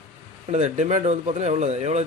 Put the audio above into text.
என்னது டிமாண்ட் வந்து பார்த்தீங்கன்னா எவ்வளோ எவ்வளோ?